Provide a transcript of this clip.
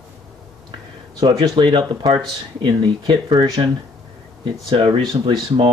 So I've just laid out the parts in the kit version. It's reasonably small.